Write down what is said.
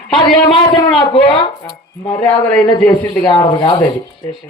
అది ఏమాత్రం నాకు మర్యాదలైనా చేసింది కాదు కాదు అది.